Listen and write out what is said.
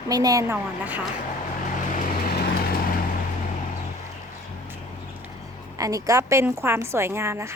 ไม่แน่นอนนะคะ อันนี้ก็เป็นความสวยงามนะคะ